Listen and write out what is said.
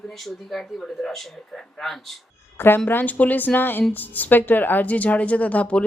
શોધી કાઢતી વડોદરા શહેર crime branch. Crime branch પોલીસના inspector R G Jadeja તથા પોલીસ.